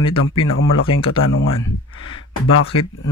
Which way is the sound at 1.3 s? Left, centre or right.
Left.